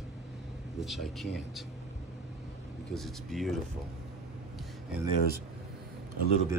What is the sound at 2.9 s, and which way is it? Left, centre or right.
Speech, centre.